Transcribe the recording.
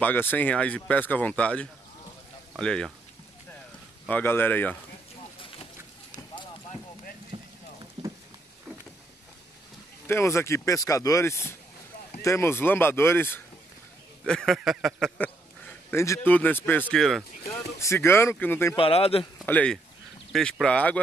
Paga R$ 100 e pesca à vontade. Olha aí, ó. Ó a galera aí, ó. Temos aqui pescadores, temos lambadores. Tem de tudo nesse pesqueiro. Cigano, que não tem parada. Olha aí. Peixe pra água.